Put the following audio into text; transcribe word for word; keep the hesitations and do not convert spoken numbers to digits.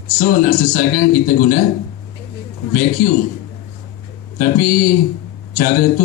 So nak selesaikan, kita guna vacuum. Tapi cara tu.